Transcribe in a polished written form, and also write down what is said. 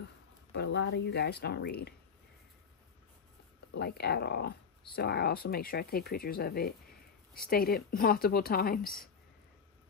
But a lot of you guys don't read, like at all. So I also make sure I take pictures of it, state it multiple times.